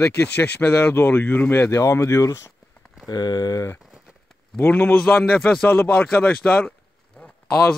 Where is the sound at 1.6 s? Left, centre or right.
Left.